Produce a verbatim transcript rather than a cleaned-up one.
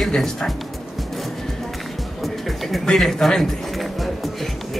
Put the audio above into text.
Wittgenstein. Directamente.